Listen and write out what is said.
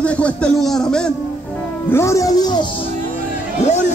Dejo este lugar, amén. Gloria a Dios. Gloria.